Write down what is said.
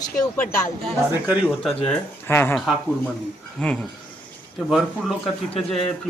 उसके ऊपर डाल दिया। वारकरी होता जे ठाकूर म्हणून, ते भरपूर लोक तिथे जे.